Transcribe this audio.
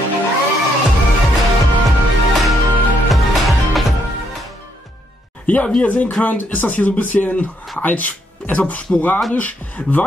Ja, wie ihr sehen könnt, ist das hier so ein bisschen als erstmal sporadisch,